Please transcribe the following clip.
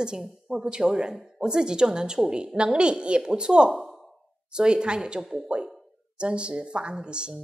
情我也不求人，我自己就能处理，能力也不错，所以他也就不会真实发那个心。